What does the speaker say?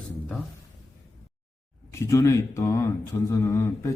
기존에 있던 전선은